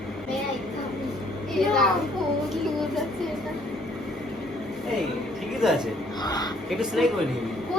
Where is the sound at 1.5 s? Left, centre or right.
Centre.